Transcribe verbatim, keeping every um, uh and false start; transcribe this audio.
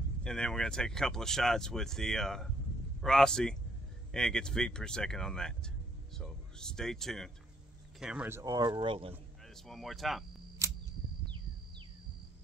And then we're gonna take a couple of shots with the uh, Rossi and get the feet per second on that. So stay tuned. Cameras are rolling. Try this one more time.